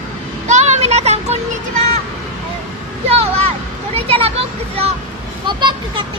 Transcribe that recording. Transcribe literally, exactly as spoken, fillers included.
どうも皆さんこんにちは。今日はトレジャラボックスをごパック買って。